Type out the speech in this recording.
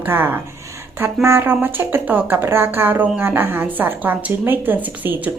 ค่ะ ถัดมาเรามาเช็คกันต่อกับราคาโรงงานอาหารสัตว์ความชื้นไม่เกิน